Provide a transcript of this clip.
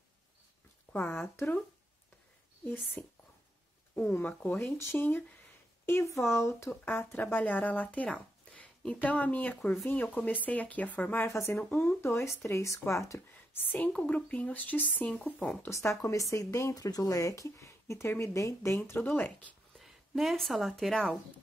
4 e 5. Uma correntinha e volto a trabalhar a lateral. Então, a minha curvinha, eu comecei aqui a formar fazendo 1, 2, 3, 4, 5 grupinhos de 5 pontos, tá? Comecei dentro do leque e terminei dentro do leque. Nessa lateral,